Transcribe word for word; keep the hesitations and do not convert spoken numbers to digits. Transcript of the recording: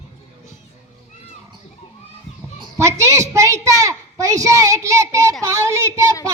પચીસ પૈસા પૈસા એટલે તે પાવલી તે.